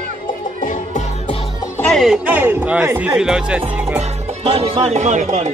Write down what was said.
Hey, hey, hey, Ah, sifi la ocha singa. Money, money, money, money.